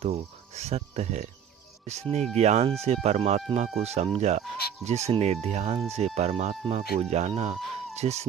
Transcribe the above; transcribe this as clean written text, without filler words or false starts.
तो सत्य है। जिसने ज्ञान से परमात्मा को समझा, जिसने ध्यान से परमात्मा को जाना, जिसने।